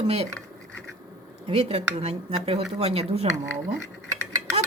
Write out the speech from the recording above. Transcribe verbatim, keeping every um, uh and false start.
Ми витратили на, на приготування дуже мало. А